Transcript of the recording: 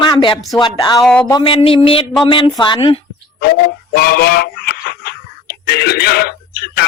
มาแบบสวดเอา บ่แม่นนิมิต บ่แม่นฝัน บ่ บ่ เดี๋ยวตา